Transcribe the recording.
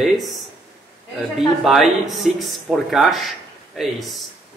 B, buy, 6 por cash, é isso.